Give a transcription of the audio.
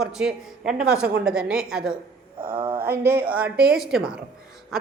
കുറച്ച് 2 മാസം കൊണ്ട് തന്നെ അത് അതിന്റെ ടേസ്റ്റ് മാറും.